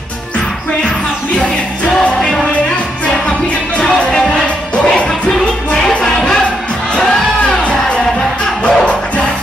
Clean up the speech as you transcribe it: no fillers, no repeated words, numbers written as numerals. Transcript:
แฟนคลับลิศเนี่ยโยกเต็มเลยนะแฟนคลับพี่แอมก็โยกเต็มเลยแฟนคลับพี่รุจไหวหรือเปล่าครับเออ